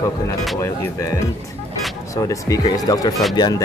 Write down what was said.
Coconut oil event. So the speaker is Dr. Fabian.